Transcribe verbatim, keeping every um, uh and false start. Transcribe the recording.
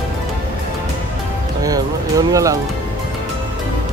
Ayan, yun nga lang.